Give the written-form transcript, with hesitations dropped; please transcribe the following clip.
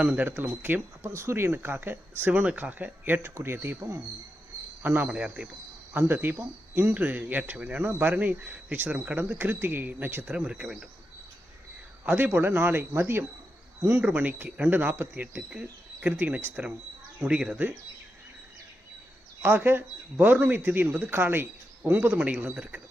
இந்த இடத்துல முக்கியம். அப்போ சூரியனுக்காக சிவனுக்காக ஏற்றக்கூடிய தீபம் அண்ணாமலையார் தீபம். அந்த தீபம் இன்று ஏற்ற வேண்டும். ஏன்னா பரணி நட்சத்திரம் கடந்து கிருத்திகை நட்சத்திரம் இருக்க வேண்டும். அதே போல் நாளை மதியம் 3 மணிக்கு 2:48க்கு கிருத்திகை நட்சத்திரம் முடிகிறது. ஆக பௌர்ணமி திதி என்பது காலை 9 மணியிலிருந்து இருக்கிறது.